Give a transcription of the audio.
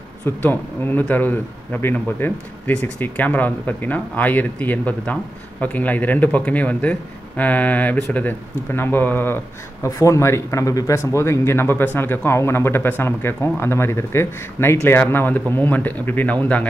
சுத்தம் 360 அப்படின்னும் போது 360. கேமரா வந்து பார்த்திங்கன்னா 1080 தான். ஓகேங்களா? இது ரெண்டு பக்கமே வந்து எப்படி சொல்கிறது, இப்போ நம்ம ஃபோன் மாதிரி, இப்போ நம்ம இப்படி பேசும்போது இங்கே நம்ம பேசினாலும் கேட்கும், அவங்க நம்மகிட்ட பேசினாலும் நம்ம கேட்கும். அந்த மாதிரி இது இருக்குது. நைட்டில் யாருன்னா வந்து இப்போ மூவ்மெண்ட் இப்படி இப்படி நவுந்தாங்க.